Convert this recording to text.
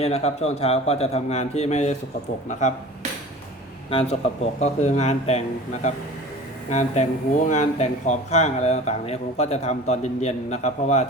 นะครับ ช่วงเช้าก็จะทำงานที่ไม่ได้สกปรกนะครับ งานสกปรกก็คืองานแต่งนะครับ งานแต่งหูงานแต่งขอบข้างอะไรต่างๆเนี่ยผมก็จะทำตอนเย็นๆนะครับ เพราะว่า